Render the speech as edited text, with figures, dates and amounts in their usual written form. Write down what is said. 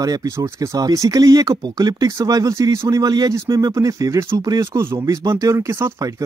सारे एपिसोड्स के साथ। बेसिकली ये एक apocalyptic survival series होने वाली है जिसमें मैं अपने favourite super heroes को ज़ॉम्बीज बनते और उनके साथ फाइट।